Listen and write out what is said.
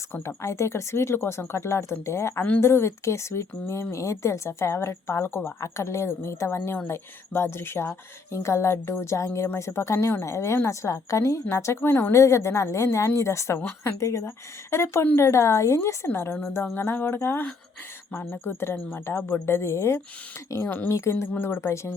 చేసుకుంటాం. అయితే ఇక్కడ స్వీట్ల కోసం కట్లాడుతుంటే అందరూ వెతికే స్వీట్ మేము ఏది తెలుసా? ఫేవరెట్ పాలకోవా. అక్కడ లేదు, మిగతావన్నీ ఉన్నాయి. బాదుషా, ఇంకా లడ్డు, జాంగీర్, మైసూర్పాకు అన్నీ ఉన్నాయి. అవేం నచ్చలా, కానీ నచ్చకపోయినా ఉండేది కదా తినాలి, లేనిది యాడ తెస్తాము అంతే కదా. అరే పండడా ఏం చేస్తున్నారు నువ్వు దొంగనా కొడకా? మా అన్న కూతురు అనమాట, బుడ్డది. మీకు ఇంతకు ముందు కూడా పరిచయం.